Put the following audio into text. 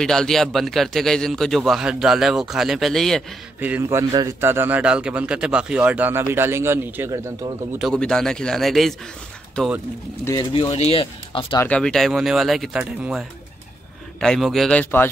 भी डाल दिया। अब बंद करते गए इनको, जो बाहर डाला है वो खा लें पहले ही, फिर इनको अंदर इतना दाना डाल के बंद करते, बाकी और दाना भी डालेंगे। और नीचे गर्दन तोड़ कबूतर को भी दाना खिलाना है गाइस। तो देर भी हो रही है, अफ्तार का भी टाइम होने वाला है। कितना टाइम हुआ है? टाइम हो गया गाइस 5।